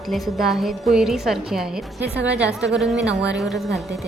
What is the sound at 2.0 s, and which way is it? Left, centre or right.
Speech, right.